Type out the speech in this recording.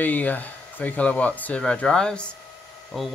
3 kilowatt servo drives, all